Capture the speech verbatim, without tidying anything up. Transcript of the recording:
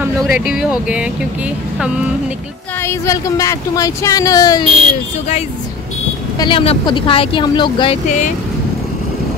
हम लोग रेडी भी हो गए हैं क्योंकि हम निकल। Guys welcome back to my channel. So guys पहले हमने आपको दिखाया कि हम लोग गए थे।